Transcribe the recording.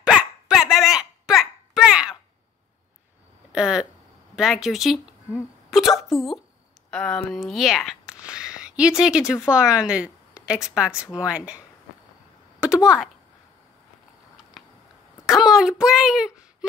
Bah, bah, bah, bah, bah, bah. Black Yoshi, what's up, fool? Yeah. You take it too far on the Xbox One. But why? Come on, you brain!